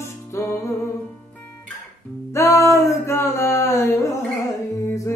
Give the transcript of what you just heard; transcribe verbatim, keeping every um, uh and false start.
Dolu dalgalar var.